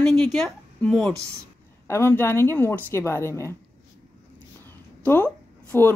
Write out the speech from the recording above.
जानेंगे क्या? मोड्स। अब हम जानेंगे मोड्स के बारे में। तो 4।